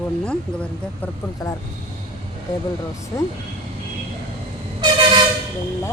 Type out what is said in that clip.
ஒன்று இங்கே பாருங்க, purple colour table rose, வெள்ளை.